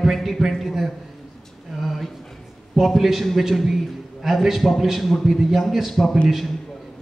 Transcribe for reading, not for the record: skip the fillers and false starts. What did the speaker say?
2020, the population, which will be average population, would be the youngest population.